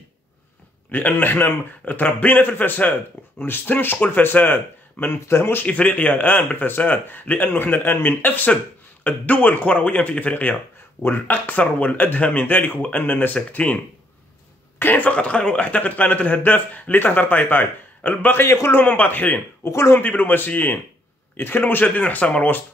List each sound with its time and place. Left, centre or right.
0.9 s a man's voice: left
5.7 s a man's voice: left
14.8 s a man's voice: left
18.5 s speech: left
18.8 s a man's voice: left
19.6 s speech: left
20.0 s a man's voice: left